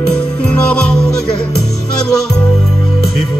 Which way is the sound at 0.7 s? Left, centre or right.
Centre.